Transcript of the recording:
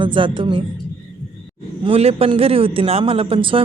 जा तुम्ही. मुले पण घरी होती ना, आम्हाला पण.